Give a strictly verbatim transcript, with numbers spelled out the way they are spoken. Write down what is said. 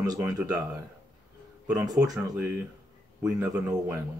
Is going to die, but unfortunately, we never know when.